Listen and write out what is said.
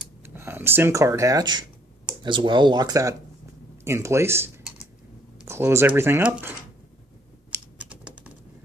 SIM card hatch as well. Lock that in place. Close everything up.